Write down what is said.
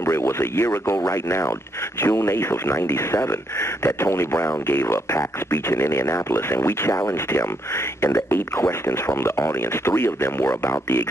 It was a year ago right now, June 8th of 97, that Tony Brown gave a packed speech in Indianapolis, and we challenged him in the 8 questions from the audience. 3 of them were about the